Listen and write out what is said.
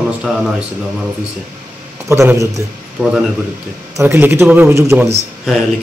আনা হয়েছিল আমার অফিসে। প্রধানের বিরুদ্ধে? প্রধানের বিরুদ্ধে। তারা কি লিখিতভাবে অভিযোগ জমা দিচ্ছে? হ্যাঁ।